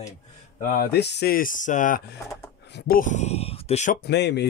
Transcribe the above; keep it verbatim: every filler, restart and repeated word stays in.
Uh, this is uh, the shop name is.